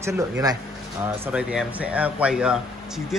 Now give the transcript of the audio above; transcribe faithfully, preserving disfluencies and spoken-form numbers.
Chất lượng như này. À, sau đây thì em sẽ quay uh, chi tiết.